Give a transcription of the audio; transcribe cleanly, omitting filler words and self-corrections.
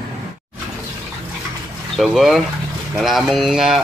Sugor, nanamong nga.